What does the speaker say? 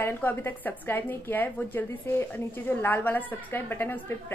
Channel को अभी तक सब्सक्राइब नहीं किया है वो जल्दी से नीचे जो लाल वाला सब्सक्राइब बटन है उस पर।